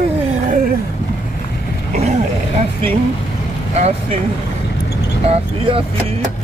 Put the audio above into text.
Así, así, así, así.